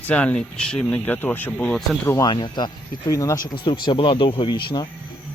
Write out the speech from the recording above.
Спеціальний підшипник для того, щоб було центрування та відповідно наша конструкція була довговічна.